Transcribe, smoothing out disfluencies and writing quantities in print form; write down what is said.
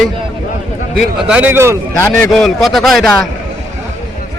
দানি গোল। ধানে গোল। কত কয় এটা?